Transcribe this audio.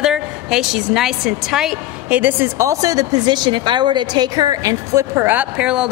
Hey, she's nice and tight. Hey, this is also the position if I were to take her and flip her up parallel.